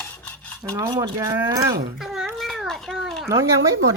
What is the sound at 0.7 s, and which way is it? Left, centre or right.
Speech, right.